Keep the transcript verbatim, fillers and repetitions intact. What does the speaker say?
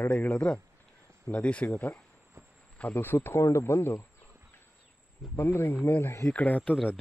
ಕೆಳಗಡೆ ಇಳಿದ್ರೆ ನದಿ ಸಿಗುತ್ತೆ. ಅದು ಸುತ್ಕೊಂಡು ಬಂದು ಬಂದರೆ ಹಿಂಗೆ ಮೇಲೆ ಈ ಕಡೆ ಹತ್ತಿದ್ರೆ.